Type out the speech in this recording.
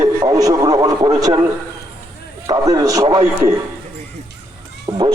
অংশগ্রহণ করেছেন তাদের সবাইকে।